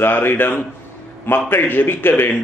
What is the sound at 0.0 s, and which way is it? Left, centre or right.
A man's voice, left.